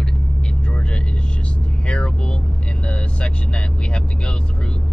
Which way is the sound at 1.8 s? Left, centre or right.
Left.